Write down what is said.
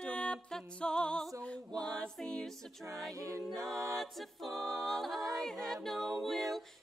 That's all. So what's the use of trying not to fall? I have no will.